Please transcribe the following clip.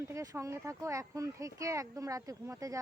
থেকে সঙ্গে থাকো, এখন থেকে একদম রাতে ঘুমাতে যাওয়া।